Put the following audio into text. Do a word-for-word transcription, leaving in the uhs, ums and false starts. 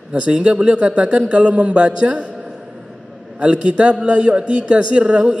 Nah, sehingga beliau katakan kalau membaca Alkitab la yu'tika sirrahu.